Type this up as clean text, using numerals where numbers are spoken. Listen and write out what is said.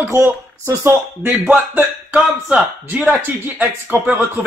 En gros, ce sont des boîtes comme ça, Jirachi GX qu'on peut retrouver.